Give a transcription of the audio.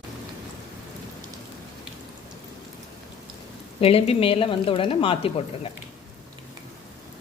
எலும்பி மேலே வந்த உடனே மாற்றி போட்டுருங்க.